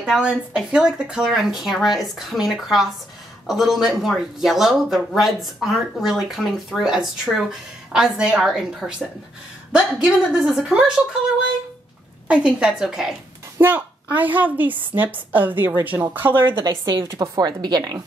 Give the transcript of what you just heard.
Balance, I feel like the color on camera is coming across a little bit more yellow. The reds aren't really coming through as true as they are in person. But given that this is a commercial colorway, I think that's okay. Now, I have these snips of the original color that I saved before at the beginning.